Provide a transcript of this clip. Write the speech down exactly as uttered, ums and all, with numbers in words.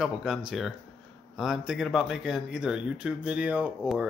Couple guns here. I'm thinking about making either a YouTube video or